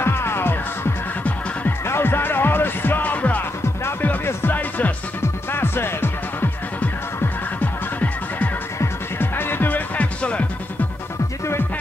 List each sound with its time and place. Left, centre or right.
0.0 s music: left
5.2 s music: left
7.6 s music: left